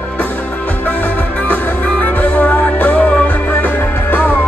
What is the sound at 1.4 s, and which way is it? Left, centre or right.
Music, centre.